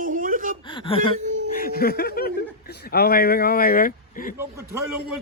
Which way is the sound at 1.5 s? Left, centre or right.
Left.